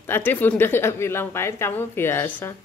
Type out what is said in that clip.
Tadi Bunda nggak bilang pahit, kamu biasa.